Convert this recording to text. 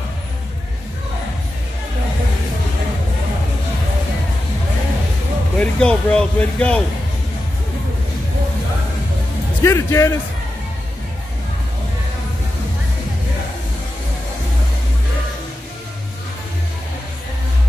Way to go, bros. Way to go. Let's get it, Janice.